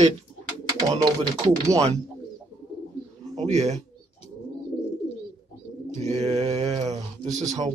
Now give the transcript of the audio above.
On over to coop one. Oh yeah. Yeah, this is her.